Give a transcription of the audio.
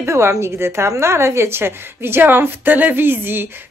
Byłam nigdy tam, no ale wiecie, widziałam w telewizji.